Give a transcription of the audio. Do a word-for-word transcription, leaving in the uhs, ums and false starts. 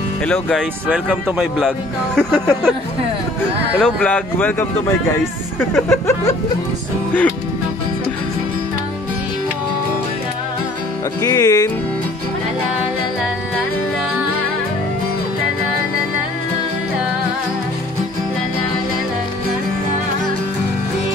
Hello guys, welcome to my vlog. Hello vlog, welcome to my guys. Akin. La la la la la la. La la la la la la. La la la la la la.